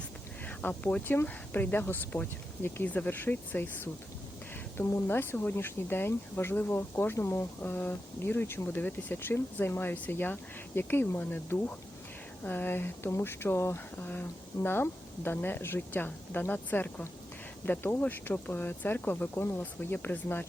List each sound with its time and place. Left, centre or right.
0.4 s speech: centre
4.9 s speech: left